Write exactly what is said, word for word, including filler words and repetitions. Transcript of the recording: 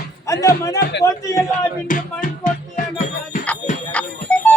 அந்த மனக்கோட்டையெல்லாம் இன்று மண் கோட்டையாக மாறிவிட்டது.